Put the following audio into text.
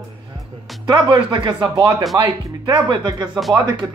Treba još da ga zabode, majke mi, treba je da ga zabode kad.